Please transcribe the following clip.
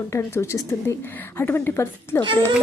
ఉంటాడని సూచిస్తుంది. అటువంటి పరిస్థితుల్లో ప్రేమలో